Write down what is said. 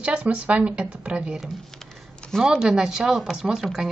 Сейчас мы с вами это проверим. Но для начала посмотрим, конечно,